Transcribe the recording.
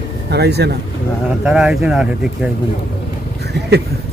আর আইছে না? না, তারা আইছে না, আর দেখে আইব না।